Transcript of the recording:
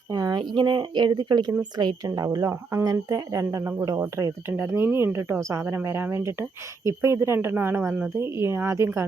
ഇങ്ങനെ എഴുതി കളിക്കുന്ന സ്ലേറ്റ് ഉണ്ടാവുമല്ലോ, അങ്ങനത്തെ രണ്ടെണ്ണം കൂടെ ഓർഡർ ചെയ്തിട്ടുണ്ടായിരുന്നു. ഇനിയുണ്ട് കേട്ടോ സാധനം വരാൻ വേണ്ടിയിട്ട്. ഇപ്പോൾ ഇത് രണ്ടെണ്ണമാണ് വന്നത്. ഈ ആദ്യം.